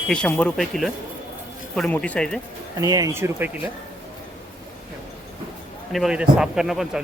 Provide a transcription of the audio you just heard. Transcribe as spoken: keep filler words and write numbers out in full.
हे शंभर रुपये किलो आहे, थोडी मोठी साईज आहे आणि हे ऐंशी रुपये किलो आहे. आणि बघा, इथे साफ करणं पण चालू.